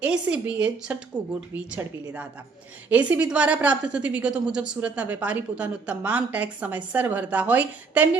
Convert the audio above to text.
એસીબીએ છટકું ગોઠવી ઝડપી લીધા હતા. એસીબી દ્વારા પ્રાપ્ત થતી વિગતો મુજબ, સુરતના વેપારી પોતાનો તમામ ટેક્સ સમયસર ભરતા હોય તેમને.